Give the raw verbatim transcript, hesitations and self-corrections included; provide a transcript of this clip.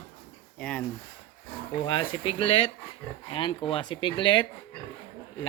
Yan. Kuha si Piglet. Yan, kuha si Piglet.